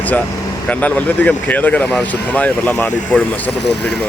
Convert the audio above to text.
കണ്ടാൽ വളരെയധികം ഖേദകരമാണ്. ശുദ്ധമായ വെള്ളമാണ് ഇപ്പോഴും നഷ്ടപ്പെട്ടുകൊണ്ടിരിക്കുന്നത്.